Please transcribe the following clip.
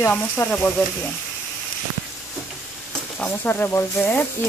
Vamos a revolver bien. Vamos a revolver y